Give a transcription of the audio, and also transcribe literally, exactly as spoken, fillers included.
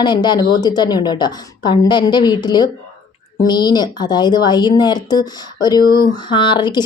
എന്റെ അനുഭവത്തിൽ തന്നെയുണ്ട് കേട്ടോ. പണ്ട് എന്റെ വീട്ടിൽ മീൻ, അതായത് വൈകുന്നേരത്ത് ഒരു ആറരയ്ക്ക്.